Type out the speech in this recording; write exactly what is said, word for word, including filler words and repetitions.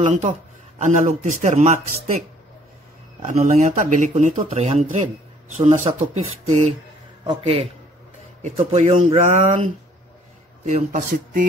Lang to, analog tester Maxtech. Ano lang yata, bili ko nito three hundred. So nasa two fifty. Okay. Ito po yung ground, ito yung positive.